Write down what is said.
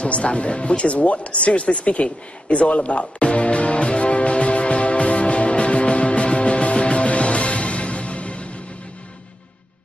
Standard, which is what, seriously speaking, is all about.